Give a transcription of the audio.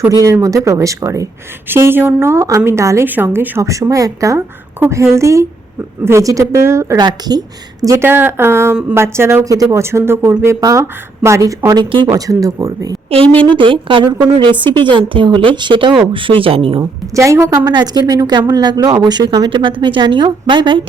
শরীরের মধ্যে প্রবেশ করে। সেই জন্য আমি ডালের সঙ্গে সবসময় একটা খুব হেলদি ভেজিটেবল রাখি, যেটা বাচ্চারাও খেতে পছন্দ করবে বা বাড়ির অনেকেই পছন্দ করবে। এই মেনুতে কারোর কোনো রেসিপি জানতে হলে সেটাও অবশ্যই জানিও। যাই হোক, আমার আজকের মেনু কেমন লাগলো অবশ্যই কমেন্টের মাধ্যমে জানিও। Bye bye.